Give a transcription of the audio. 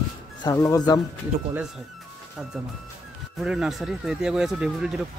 ছাৰৰ লগত যাম, যিটো কলেজ হয় তাত যাম আৰু। Daffodil nursery. তো এতিয়া গৈ আছোঁ ডেফোডিল যিটো।